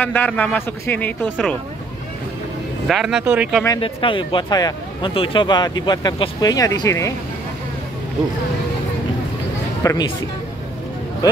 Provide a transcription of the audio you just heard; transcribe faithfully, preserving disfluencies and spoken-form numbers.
Darna masuk ke sini itu seru. Darna tuh recommended sekali buat saya untuk coba dibuatkan cosplaynya di sini. Uh, permisi.